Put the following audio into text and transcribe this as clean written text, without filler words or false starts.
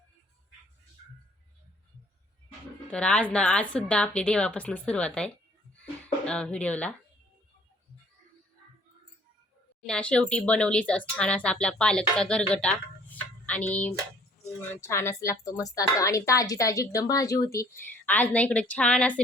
तर आज सुद्धा आपली देवापासून सुरुवात आहे व्हिडिओला. ना शेवटी बनवलीच छान असा आपला पालकचा गरगटा आणि छान असं लागतो मस्त असं. आणि ताजी ताजी एकदम भाजी होती. आज ना इकडं छान असं.